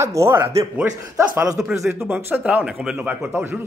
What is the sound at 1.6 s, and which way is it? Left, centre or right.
Speech, centre.